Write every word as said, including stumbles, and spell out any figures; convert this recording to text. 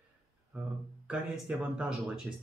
Care este avantajul acestei?